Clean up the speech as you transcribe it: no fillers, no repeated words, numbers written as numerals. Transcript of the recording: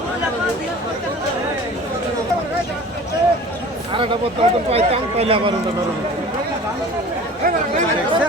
আর একটা বোতল পাইতাম, পাইলে আবার ওটা নরম।